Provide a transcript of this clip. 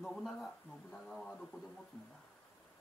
信長はどこでも持つもんな。